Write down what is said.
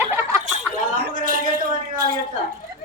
వాళ్ళ అమ్మకి నాలుగేట, వానికి నాలుగేట.